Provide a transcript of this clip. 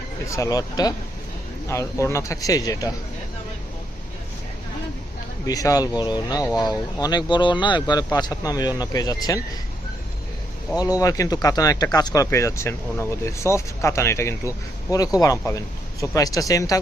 এই সালোয়ারটা আর ওড়না থাকছে এই যেটা বিশাল বড় ওড়না, ওয়াও, অনেক বড় ওড়না, একবারে 5 হাত নামের ওড়না পেয়ে যাচ্ছেন। অল ওভার কিন্তু কাতানা একটা কাজ করা পেয়ে যাচ্ছেন ওড়নার মধ্যে, সফট কাতান, এটা কিন্তু পরে খুব আরাম পাবেন। সো প্রাইসটা সেম থাকবে।